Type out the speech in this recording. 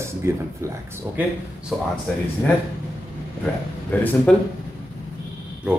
Given flags. Okay, so answer is here 12. Very simple.